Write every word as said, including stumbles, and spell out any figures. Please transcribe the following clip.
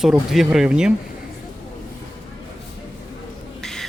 сорок дві гривні.